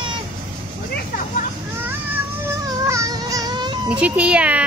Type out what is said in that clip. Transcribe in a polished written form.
你去踢呀。